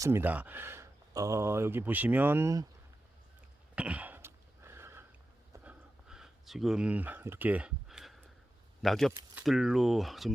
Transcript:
습니다. 여기 보시면 지금 이렇게 낙엽들로 지금.